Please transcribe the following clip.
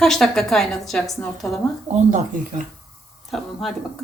Kaç dakika kaynatacaksın ortalama? 10 dakika. Tamam, hadi bakalım.